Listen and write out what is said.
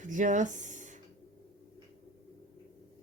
Yapacağız.